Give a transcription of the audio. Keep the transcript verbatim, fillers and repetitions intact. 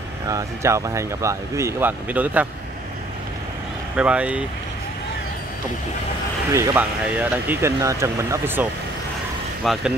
À, xin chào và hẹn gặp lại quý vị các bạn ở video tiếp theo. Bye bye. Không, quý vị các bạn hãy đăng ký kênh Trần Minh Official và kênh.